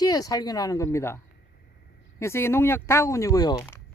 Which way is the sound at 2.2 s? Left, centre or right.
Centre.